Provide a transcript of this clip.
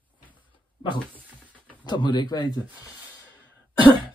Maar goed, dat moet ik weten.